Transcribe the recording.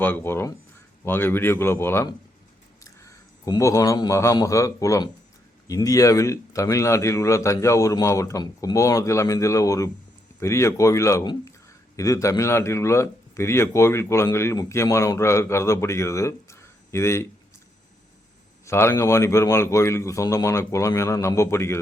பார்க்க போகிறோம். வாங்க வீடியோக்குள்ளே போகலாம். கும்பகோணம் மகாமக குளம் இந்தியாவில் தமிழ்நாட்டில் உள்ள தஞ்சாவூர் மாவட்டம் கும்பகோணத்தில் அமைந்துள்ள ஒரு பெரிய கோவிலாகும். இது தமிழ்நாட்டில் உள்ள பெரிய கோவில் குளங்களில் முக்கியமான ஒன்றாக கருதப்படுகிறது. இதை சாரங்கபாணி பெருமாள் கோவிலுக்கு சொந்தமான குளம் என நம்பப்படுகிறது.